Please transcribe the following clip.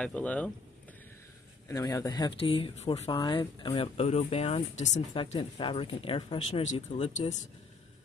Below. And then we have the Hefty for $5, and we have Odoban disinfectant, fabric and air fresheners, eucalyptus.